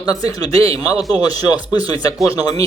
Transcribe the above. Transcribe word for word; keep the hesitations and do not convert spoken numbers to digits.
На цих людей мало того, що списується кожного місяця.